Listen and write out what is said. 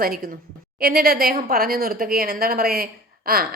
അവസാനിക്കുന്നു. എന്നിട്ട് അദ്ദേഹം പറഞ്ഞു നിർത്തുകയാണ്. എന്താണ് പറയുന്നത്?